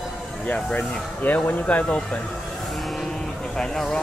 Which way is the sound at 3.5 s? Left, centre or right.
Centre.